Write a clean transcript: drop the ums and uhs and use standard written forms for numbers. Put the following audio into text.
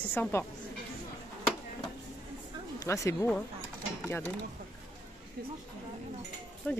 C'est sympa. Ah, c'est beau, hein. Regardez.